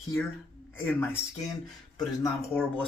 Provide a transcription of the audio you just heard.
Here in my skin, but it's not horrible.